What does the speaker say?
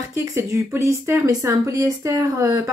Marqué que c'est du polyester, mais c'est un polyester.